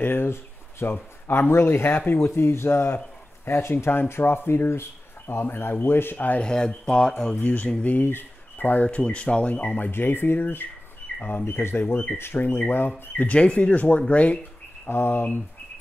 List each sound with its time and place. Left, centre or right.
0.0 s a sound: left
1.2 s speech: left
6.1 s speech: left
6.4 s speech: centre
7.4 s speech: left
8.8 s speech: left
11.1 s speech: left
11.4 s speech: left
13.2 s speech: left
14.9 s speech: left